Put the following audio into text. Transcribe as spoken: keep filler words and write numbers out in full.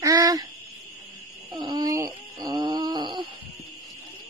Ah. Ay, mm.